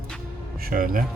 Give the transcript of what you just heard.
Şöyle.